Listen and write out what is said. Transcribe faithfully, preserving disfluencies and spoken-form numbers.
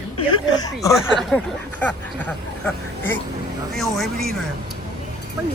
เยี่ยโคตรเสีย เอ้ยไอ้โหให้พี่นี่หน่อย